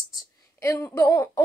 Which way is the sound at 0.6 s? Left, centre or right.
Left.